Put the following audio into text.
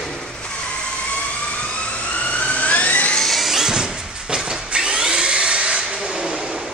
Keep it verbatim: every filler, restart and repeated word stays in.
(no speech)